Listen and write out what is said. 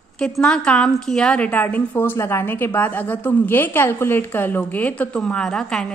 कितना काम किया रिटार्डिंग फोर्स लगाने के बाद, अगर तुम ये कैलकुलेट कर लोगे तो तुम्हारा।